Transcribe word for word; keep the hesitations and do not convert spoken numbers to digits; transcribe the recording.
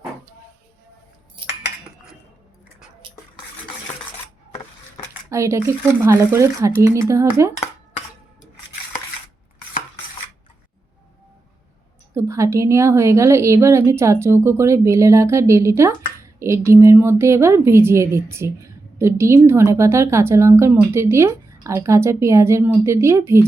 আর এটাকে খুব ভালো করে ফাটিয়ে নিতে হবে। তো ফাটিয়ে নেওয়া হয়ে গেল। এবার আমি চার চৌকো করে বেলে রাখা ডেলিটা এই ডিমের মধ্যে এবার ভিজিয়ে দিচ্ছি। তো ডিম ধনেপাতার কাঁচা লঙ্কার মধ্যে দিয়ে আর কাঁচা পেঁয়াজের মধ্যে দিয়ে ভিজিয়ে।